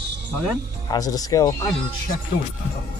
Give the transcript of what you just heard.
Pardon? Hazardous skill. I'm gonna check the window.